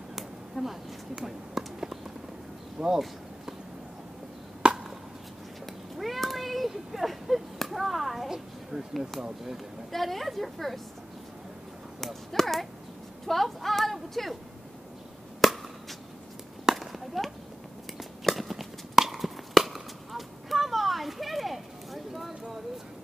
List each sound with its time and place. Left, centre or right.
0.1 s a sound: centre
2.8 s speech: centre
4.6 s chop: centre
5.7 s cat: centre
9.9 s speech: centre
12.0 s a sound: centre
14.2 s speech: centre
15.4 s chop: centre
16.6 s a sound: centre